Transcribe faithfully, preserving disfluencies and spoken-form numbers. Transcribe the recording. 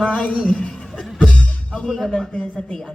เอา พี่กำลังเตือนสติ